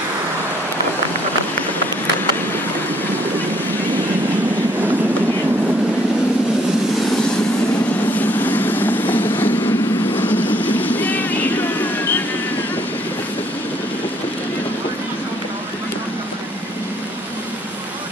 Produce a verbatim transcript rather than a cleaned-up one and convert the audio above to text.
(no speech)